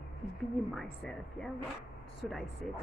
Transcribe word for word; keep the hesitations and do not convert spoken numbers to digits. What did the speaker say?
Be myself, yeah. What should I say?